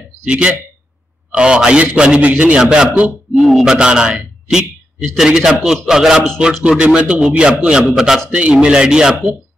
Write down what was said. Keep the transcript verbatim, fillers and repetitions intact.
ठीक है, और हाईएस्ट क्वालिफिकेशन यहाँ पे आपको बताना है, ठीक। इस तरीके से आपको अगर आप स्पोर्ट्स कोटे में तो वो भी आपको यहाँ पे बता सकते हैं। ईमेल आईडी आपको।